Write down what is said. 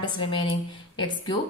Is remaining? X cube.